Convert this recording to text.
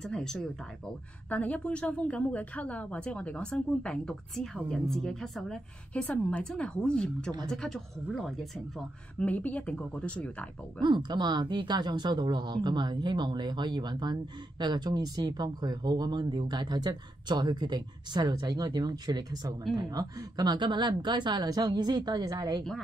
真係需要大補。但係一般傷風感冒嘅咳啊，或者我哋講新冠病毒之後引致嘅咳嗽咧，其實唔係真係好嚴重或者咳咗好耐嘅情況，未必一定個個都需要大補嘅。嗯，咁啊，啲家長收到咯，咁啊，希望你可以揾翻一個中醫師幫佢好咁樣了解體質，再去決定細路仔應該點樣處理咳嗽嘅問題嗬。咁啊，今日咧唔該晒梁彩紅醫師，多謝晒你。唔好。